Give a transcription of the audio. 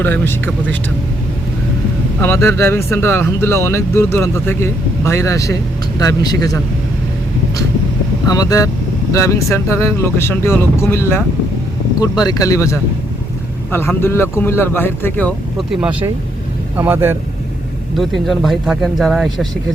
Driving শিক্ষা প্রতিষ্ঠান। আমাদের ড্রাইভিং সেন্টার আলহামদুলিল্লাহ অনেক দূর দূরান্ত থেকে ভাইরা এসে ড্রাইভিং শিখে যান। আমাদের ড্রাইভিং সেন্টারের লোকেশনটি হলো কুমিল্লা কোটবাড়ি কালীবাজার। আলহামদুলিল্লাহ কুমিল্লার বাহির থেকেও প্রতি মাসেই আমাদের 2-3 জন ভাই থাকেন যারা এসে শিখে।